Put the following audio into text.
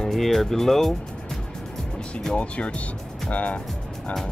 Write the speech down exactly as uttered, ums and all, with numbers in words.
Here below you see the old church uh, uh,